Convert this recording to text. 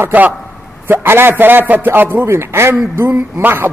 Marka calaa alaaati adrubin camdun.